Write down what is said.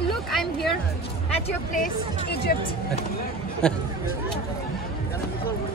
Look, I'm here at your place, Egypt.